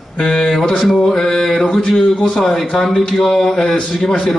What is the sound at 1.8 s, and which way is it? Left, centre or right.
Speech, left.